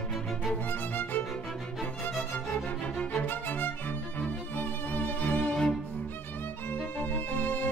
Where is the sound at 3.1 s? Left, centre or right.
Left.